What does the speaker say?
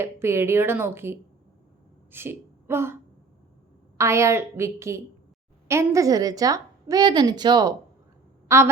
പേടിയോടെ നോക്കി. ശിവ. അയാൾ വിക്കി. എന്താ ചെറിയച്ചാ, വേദനിച്ചോ?